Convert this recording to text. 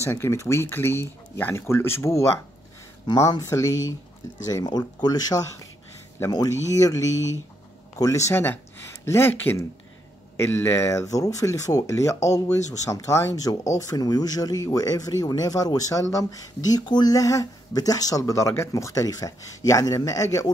مثلا كلمة weekly يعني كل أسبوع، monthly زي ما أقول كل شهر، لما أقول yearly كل سنة. لكن الظروف اللي فوق اللي هي always و sometimes و often و usually و every و never و seldom، دي كلها بتحصل بدرجات مختلفة. يعني لما أجي أقول.